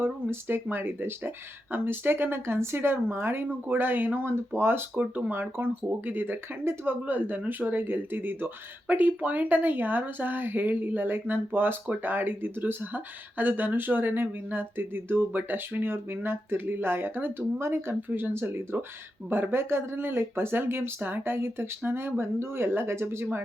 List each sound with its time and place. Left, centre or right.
0.0 s speech: right
4.9 s speech: right
18.1 s speech: right